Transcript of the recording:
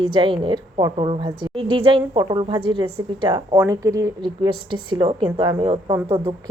ডিজাইনের পটল ভাজি। এই ডিজাইন পটল ভাজির রেসিপিটা অনেকেরই রিকোয়েস্ট ছিল, কিন্তু আমি অত্যন্ত দুঃখিত।